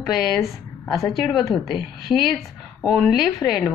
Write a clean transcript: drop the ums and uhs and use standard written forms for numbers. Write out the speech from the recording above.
Pace असं चिडवत होते. His only friend.